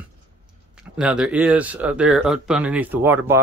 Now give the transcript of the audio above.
Now there is, there up underneath the water bottle.